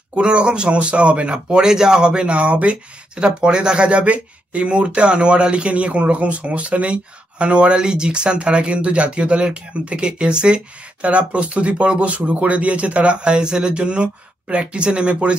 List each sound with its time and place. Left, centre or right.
0.1 s speech: right